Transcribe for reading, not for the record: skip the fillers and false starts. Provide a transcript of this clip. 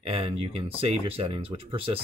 And you can save your settings, which persist.